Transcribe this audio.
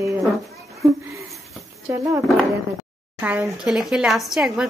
হয়ে গেল। চলো আবার পরে দেখা। সায়ন খেলে খেলে আসছে, একবার।